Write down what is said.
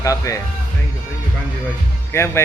કાપે. Thank you, thank you Kanjibhai. કેમ કઈ?